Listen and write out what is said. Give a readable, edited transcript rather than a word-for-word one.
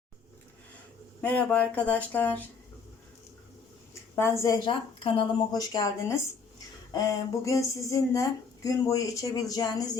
Merhaba arkadaşlar. Ben Zehra. Kanalıma hoş geldiniz. Bugün sizinle gün boyu içebileceğiniz